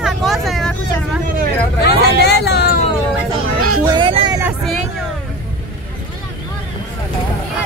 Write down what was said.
Esa cosa me va a escuchar más. ¡Encendelo! ¡Vuela de la seño!